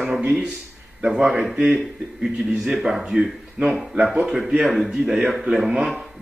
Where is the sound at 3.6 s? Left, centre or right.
Right.